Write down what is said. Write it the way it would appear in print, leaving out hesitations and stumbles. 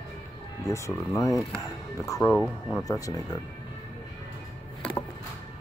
Gifts of the Night, The Crow. I wonder if that's any good.